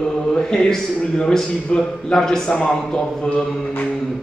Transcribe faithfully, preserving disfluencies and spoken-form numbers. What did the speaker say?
Heirs will receive largest amount of um,